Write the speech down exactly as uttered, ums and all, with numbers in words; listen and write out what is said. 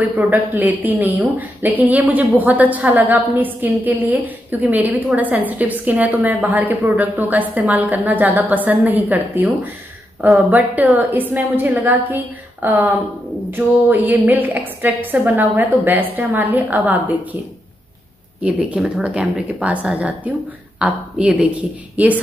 Product लेती नहीं हूँ, लेकिन ये मुझे बहुत अच्छा लगा अपनी स्किन के लिए, क्योंकि मेरी भी थोड़ा सेंसिटिव स्किन है तो मैं बाहर के प्रोडक्टों का इस्तेमाल करना ज़्यादा पसंद नहीं करती हूँ। बट इसमें मुझे लगा कि जो ये मिल्क एक्सट्रैक्ट से बना हुआ है तो बेस्ट है हमारे लिए। अब आप देखिए, ये देखिए, मैं थोड़ा कैमरे के पास आ जाती हूँ, आप ये देखिए, ये।